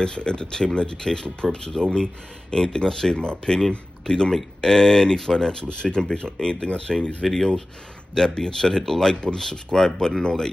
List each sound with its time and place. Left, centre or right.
0.0 s speech: left
6.7 s speech: left